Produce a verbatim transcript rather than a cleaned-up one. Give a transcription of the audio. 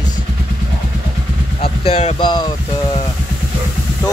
After about uh,